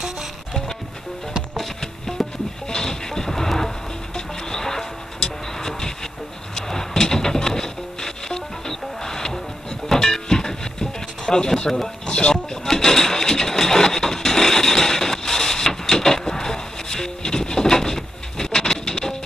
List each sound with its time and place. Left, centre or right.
2.2 s music: centre
2.7 s music: centre
12.6 s a sound: centre